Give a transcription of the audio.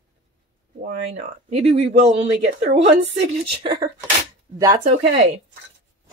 Why not? Maybe we will only get through one signature. That's okay.